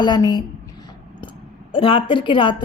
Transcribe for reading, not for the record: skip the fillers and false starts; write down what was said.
రాత్రికి రాత్రి.